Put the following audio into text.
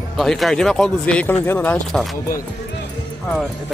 O Ricardinho vai conduzir aí que eu não entendo nada de carro. Ah,